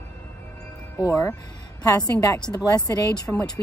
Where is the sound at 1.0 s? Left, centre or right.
Left.